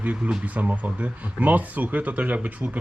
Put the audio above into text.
Lubi samochody. Most suchy, to też jakby czwórkę.